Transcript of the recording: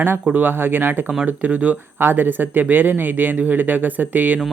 ಹಣ ಕೊಡುವ ಹಾಗೆ ನಾಟಕ ಮಾಡುತ್ತಿರುವುದು. ಆದರೆ ಸತ್ಯ ಬೇರೆನೇ ಇದೆ ಎಂದು ಹೇಳಿದಾಗ ಸತ್ಯ ಏನು.